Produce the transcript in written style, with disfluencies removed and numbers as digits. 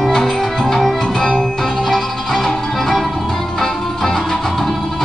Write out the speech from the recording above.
(no speech)